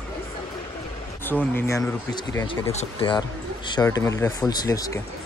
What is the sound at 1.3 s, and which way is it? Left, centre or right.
Speech, centre.